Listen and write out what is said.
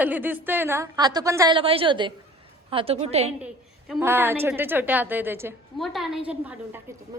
आणि दिसतंय ना, हात पण जायला पाहिजे होते. हात कुठे? हा, छोटे छोटे हात आहे त्याचे. मोठा आणायचं आणि फाडून टाकायचं. मग.